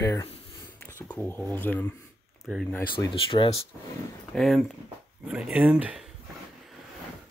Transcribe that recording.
Pair. Some cool holes in them. Very nicely distressed. And I'm going to end.